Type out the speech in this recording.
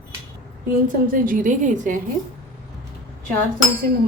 3 चमचे जिरे घ्यायचे आहेत, 4 चमचे मोहरी.